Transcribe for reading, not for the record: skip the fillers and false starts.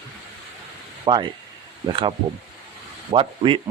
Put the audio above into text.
ป้ายนะครับผม วัดวิ